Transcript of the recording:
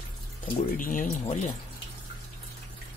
Tá gordinho, hein? Olha.